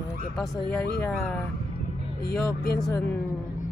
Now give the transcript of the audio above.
Que paso día a día y yo pienso en